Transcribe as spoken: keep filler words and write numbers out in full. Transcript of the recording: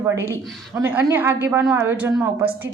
વડેલી અને અન્ય આગેવાનો આયોજનમાં ઉપસ્થિત.